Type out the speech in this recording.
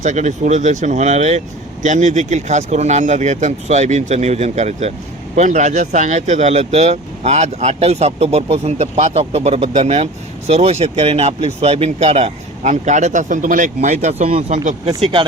कडे सूर्यदर्शन होणार आहे, त्यांनी देखील खास करून अंदाज घ्यायचा आणि सोयाबीनचं नियोजन करायचं. पण राजा सांगायचं झालं तर आज 28 ऑक्टोबरपासून तर 5 ऑक्टोबर दरम्यान सर्व शेतकऱ्यांनी आपली सोयाबीन काढा. आणि काढत असताना तुम्हाला एक माहीत असं म्हणून सांगतो कशी काढा.